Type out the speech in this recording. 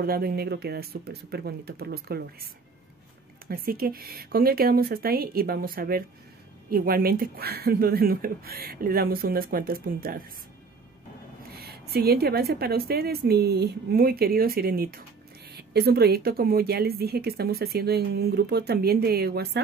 Bordado en negro queda súper, súper bonito por los colores. Así que con él quedamos hasta ahí y vamos a ver igualmente cuando de nuevo le damos unas cuantas puntadas. Siguiente avance para ustedes, mi muy querido sirenito. Es un proyecto, como ya les dije, que estamos haciendo en un grupo también de WhatsApp.